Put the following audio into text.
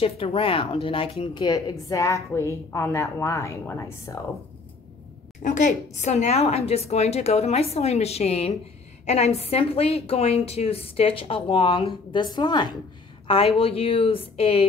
Shift around and I can get exactly on that line when I sew. Okay, so now I'm just going to go to my sewing machine and I'm simply going to stitch along this line. I will use a